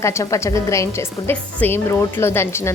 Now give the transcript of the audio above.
కచ్చపచ్చగా గ్రైండ్ చేసుకుంటే సేమ్ రోట్లో దంచిన.